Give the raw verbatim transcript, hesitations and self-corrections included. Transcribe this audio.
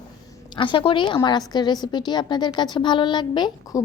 আশা করি আমার আজকের রেসিপিটি আপনাদের কাছে ভালো লাগবে। খুব।